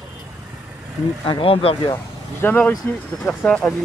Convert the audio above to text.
Un grand burger. J'ai jamais réussi de faire ça à.